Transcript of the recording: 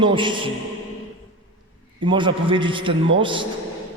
I można powiedzieć, ten most